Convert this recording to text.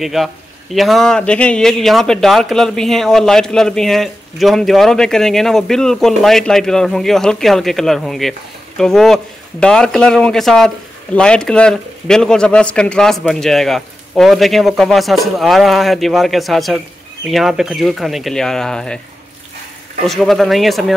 लगेगा। यहाँ देखें, ये यहाँ पे डार्क कलर भी हैं और लाइट कलर भी हैं। जो हम दीवारों पे करेंगे ना वो बिल्कुल light light colour होंगे और हल्के हल्के कलर होंगे। तो वो डार्क कलरों के साथ लाइट कलर बिल्कुल ज़बरदस्त कंट्रास्ट बन जाएगा। और देखें वो कौवा साथ साथ आ रहा है, दीवार के साथ साथ यहाँ पे खजूर खाने के लिए आ रहा है। उसको पता नहीं है समीरा।